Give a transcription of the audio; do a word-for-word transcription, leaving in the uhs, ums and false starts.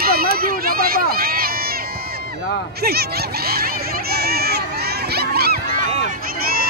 Maju, tidak apa-apa. Ya.